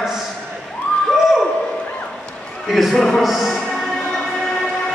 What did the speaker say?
Because for the first.